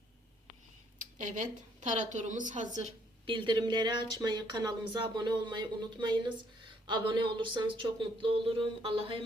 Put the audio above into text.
Evet, taratorumuz hazır. Bildirimleri açmayı, kanalımıza abone olmayı unutmayınız. Abone olursanız çok mutlu olurum. Allah'a